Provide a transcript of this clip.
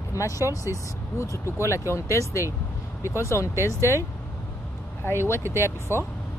Marshalls is good to go like on Thursday, because on Thursday I worked there before.